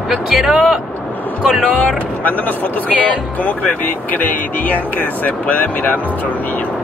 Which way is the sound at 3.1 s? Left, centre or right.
Left.